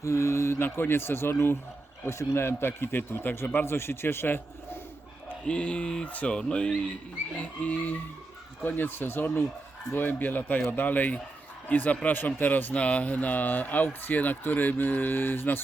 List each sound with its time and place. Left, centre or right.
0.0 s speech: left
5.3 s speech: centre